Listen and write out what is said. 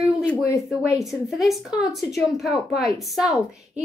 Truly worth the wait. And for this card to jump out by itself,